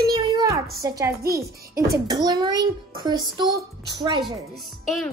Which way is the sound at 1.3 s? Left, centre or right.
Right.